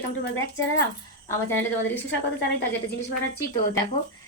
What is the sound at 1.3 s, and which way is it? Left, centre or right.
Speech, centre.